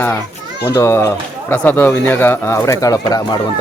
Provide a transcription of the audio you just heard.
ಒಂದು ಪ್ರಸಾದ ವಿನಿಯೋಗ ಅವರೆಕಾಳು ಪರ ಮಾಡುವಂಥ.